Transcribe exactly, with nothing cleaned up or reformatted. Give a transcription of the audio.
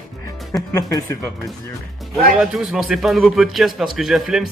Non mais c'est pas possible. Bonjour à tous, bon c'est pas un nouveau podcast parce que j'ai la flemme.